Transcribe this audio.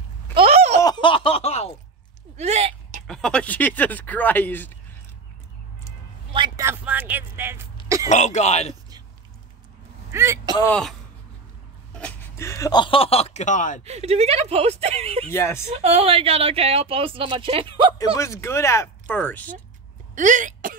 Oh! Oh! Oh, Jesus Christ. What the fuck is this? Oh, God. Oh. Oh, God. Do we got to post it? Yes. Oh, my God. Okay, I'll post it on my channel. It was good at first.